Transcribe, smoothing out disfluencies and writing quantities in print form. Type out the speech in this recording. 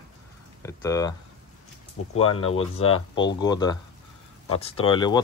Это буквально вот за полгода отстроили. Вот.